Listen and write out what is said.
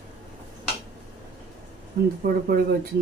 అంత పొడి పొడిగా వచ్చింది.